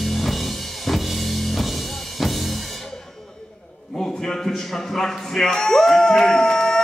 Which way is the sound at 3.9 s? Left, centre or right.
Centre.